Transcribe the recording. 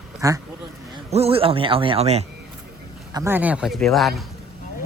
ฮะ อุ้ยอุ้ยเอาแม่เอาแม่เอาแม่เอามาแน่กว่าจะไปว่าน